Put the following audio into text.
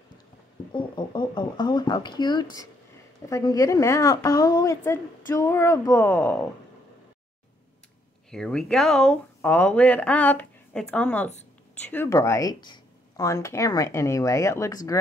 Oh, oh, oh, oh, oh, how cute. If I can get him out. Oh, it's adorable. Here we go. All lit up. It's almost too bright on camera anyway. It looks great.